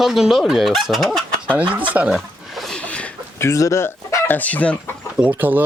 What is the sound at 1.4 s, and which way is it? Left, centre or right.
Speech, centre.